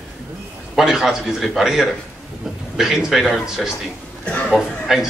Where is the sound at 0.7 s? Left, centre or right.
Centre.